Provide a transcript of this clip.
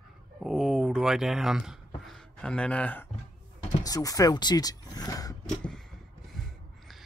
All the way down, and then it's all felted.